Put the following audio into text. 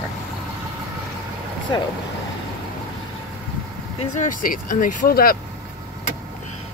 So these are our seats, and they fold up.